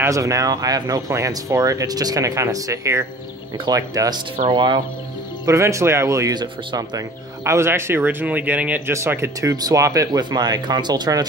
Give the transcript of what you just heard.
As of now, I have no plans for it. It's just gonna kind of sit here and collect dust for a while. But eventually I will use it for something. I was actually originally getting it just so I could tube swap it with my console Trina.